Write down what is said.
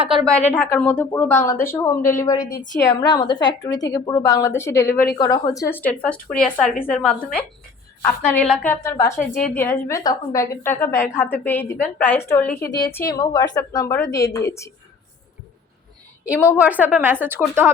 ঢাকার বাইরে, ঢাকার মধ্যে পুরো বাংলাদেশে হোম ডেলিভারি দিচ্ছি আমরা। আমাদের ফ্যাক্টরি থেকে পুরো বাংলাদেশে ডেলিভারি করা হচ্ছে স্টেডফাস্ট কুরিয়ার সার্ভিসের মাধ্যমে। আপনার এলাকায় আপনার বাসায় যেয়ে দিয়ে আসবে, তখন ব্যাগের টাকা ব্যাগ হাতে পেয়ে দিবেন। প্রাইসটাও লিখে দিয়েছি, ইমো হোয়াটসঅ্যাপ নাম্বারও দিয়ে দিয়েছি। ইমো হোয়াটসঅ্যাপে মেসেজ করতে হবে।